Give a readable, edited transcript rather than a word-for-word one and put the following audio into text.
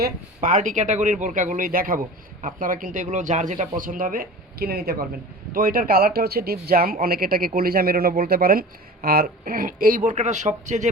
Party ক্যাটাগরির বোরকাগুলোই দেখাবো। আপনারা কিন্তু এগুলো যার যেটা পছন্দ হবে কিনে নিতে পারবেন। তো এটার কালারটা হচ্ছে ডিপ জাম, অনেকে এটাকে কলিজা মেরুনও বলতে পারেন। আর এই বোরকাটার সবচেয়ে যে